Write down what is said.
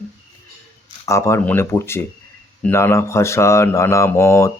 আবার মনে পড়ছে নানা ভাষা নানা মত।